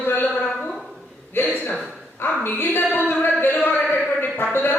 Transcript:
బూతులలో మనకు గెలిచినాం. ఆ మిగిలిన బూతులు కూడా గెలవాలనేటువంటి పట్టుదల.